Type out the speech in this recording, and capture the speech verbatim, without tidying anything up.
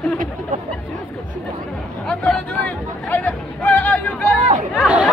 I'm gonna do it. I, where are you going?